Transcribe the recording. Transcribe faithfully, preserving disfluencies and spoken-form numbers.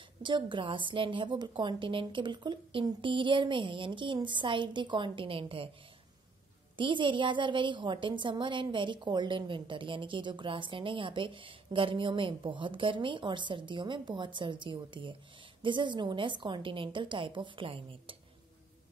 जो ग्रासलैंड है वो कॉन्टिनेंट के बिल्कुल इंटीरियर में है, यानी कि inside the continent है। These areas are very hot in summer and very cold in winter, यानी कि जो ग्रासलैंड है यहाँ पे गर्मियों में बहुत गर्मी और सर्दियों में बहुत सर्दी होती है। This is known as continental type of climate.